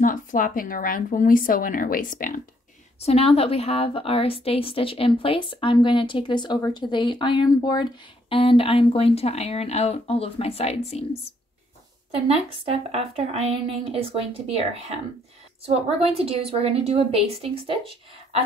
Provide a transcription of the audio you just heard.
Not flapping around when we sew in our waistband. So now that we have our StaStitch in place, I'm going to take this over to the iron board and I'm going to iron out all of my side seams. The next step after ironing is going to be our hem. So what we're going to do is we're going to do a basting stitch.